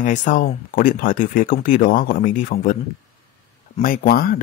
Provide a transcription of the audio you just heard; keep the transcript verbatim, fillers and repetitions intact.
Ngày sau, có điện thoại từ phía công ty đó gọi mình đi phỏng vấn. May quá.